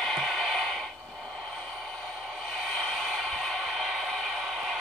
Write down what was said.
(no speech)